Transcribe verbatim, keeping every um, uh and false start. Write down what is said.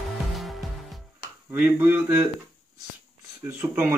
We built a Supra.